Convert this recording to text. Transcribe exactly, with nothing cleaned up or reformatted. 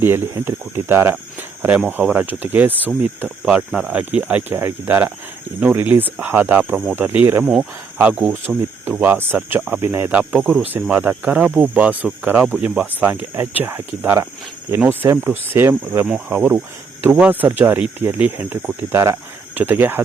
Entry ಕೊಟ್ಟಿದ್ದಾರೆ. ರೆಮೋ ಅವರ ಜೊತೆಗೆ ಸುಮಿತ್ ಪಾರ್ಟ್ನರ್ ಆಗಿ ಆಯ್ಕೆಯಾಗಿದ್ದಾರೆ. ಇನ್ನು ರಿಲೀಸ್ ಆದ ಪ್ರಮೋದಲ್ಲಿ ರೆಮೋ ಹಾಗೂ ಸುಮಿತ್ ಧ್ರುವ ಸರ್ಜಾ ಅಭಿನಯದ ಪೊಗರು ಸಿನಿಮಾದ ಕರಾಬು ಬಾಸು ಕರಾಬು ಎಂಬ ಸಾಂಗ್ ಹೆಜ್ಜೆ ಹಾಕಿದ್ದಾರೆ. ಇನ್ನು same to same Remo ಅವರು ಧ್ರುವ ಸರ್ಜಾ ರೀತಿಯಲ್ಲಿ ಎಂಟ್ರಿ ಕೊಟ್ಟಿದ್ದಾರೆ. ಜೊತೆಗೆ.